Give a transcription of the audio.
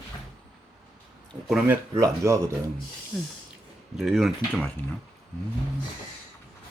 오코노미야키 별로 안 좋아하거든. 근데 이거는 진짜 맛있네.